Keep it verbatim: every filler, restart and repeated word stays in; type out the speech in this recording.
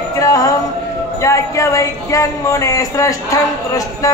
विग्रहं याज्ञवल्क्यं मुने श्रेष्ठं कृष्ण।